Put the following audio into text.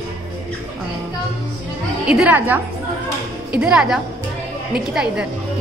इधर आजा, इधर आजा निकिता, इधर।